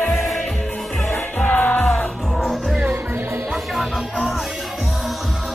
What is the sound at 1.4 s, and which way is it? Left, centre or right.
Music, left.